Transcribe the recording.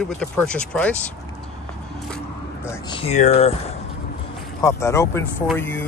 With the purchase price. Back here, pop that open for you.